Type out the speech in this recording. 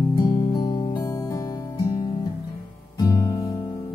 (no speech)